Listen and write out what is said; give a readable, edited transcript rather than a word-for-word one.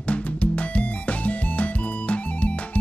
(no speech)